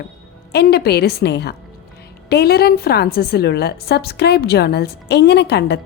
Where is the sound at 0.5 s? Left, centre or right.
Left.